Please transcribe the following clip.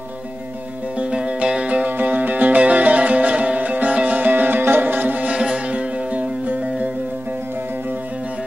(no speech)